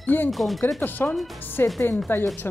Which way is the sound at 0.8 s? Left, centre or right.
Left.